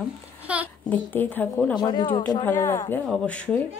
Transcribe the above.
দেখতেই থাকুন। আমার ভিডিওটা ভালো লাগলে অবশ্যই।